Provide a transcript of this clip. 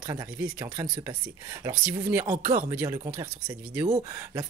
Train d'arriver, ce qui est en train de se passer. Alors si vous venez encore me dire le contraire sur cette vidéo, là.